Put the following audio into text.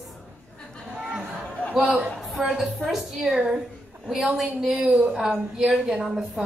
Well, for the first year, we only knew Jürgen on the phone.